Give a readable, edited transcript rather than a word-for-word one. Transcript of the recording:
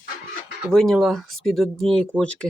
Виняла з-під однієї квочки.